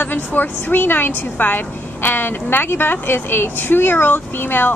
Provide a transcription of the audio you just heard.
743925, and Maggie Beth is a 2-year-old female.